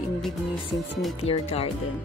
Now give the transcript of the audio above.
In with me since Meteor Garden.